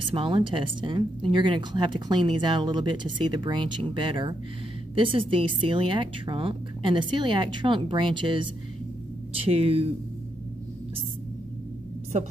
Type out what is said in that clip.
Small intestine, and you're going to have to clean these out a little bit to see the branching better. This is the celiac trunk, and the celiac trunk branches to supply